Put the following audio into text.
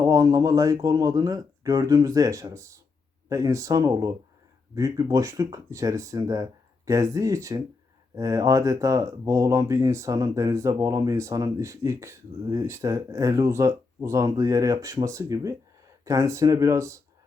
O anlama layık olmadığını gördüğümüzde yaşarız. Ve insanoğlu büyük bir boşluk içerisinde gezdiği için adeta boğulan bir insanın, denizde boğulan bir insanın ilk işte eli uzandığı yere yapışması gibi kendisine biraz